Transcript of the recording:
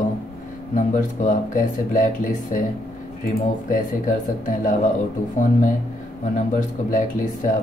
Numbers को आप कैसे ब्लैक लिस्ट से रिमूव कैसे कर सकते हैं लावा O2 phone में, और नंबर्स को ब्लैक लिस्ट से आप।